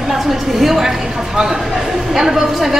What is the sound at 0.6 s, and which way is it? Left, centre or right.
Speech, centre.